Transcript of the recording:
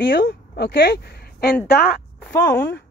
View, okay? And that phone.